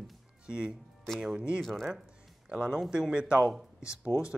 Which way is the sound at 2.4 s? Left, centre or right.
Centre.